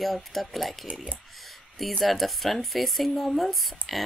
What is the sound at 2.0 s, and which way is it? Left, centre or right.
Speech, centre.